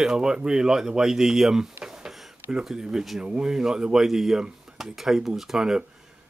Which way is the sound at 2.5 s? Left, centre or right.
Centre.